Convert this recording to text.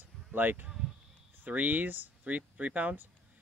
Like 3 pounds.